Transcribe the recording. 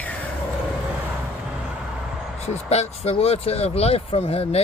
She spouts the water of life from her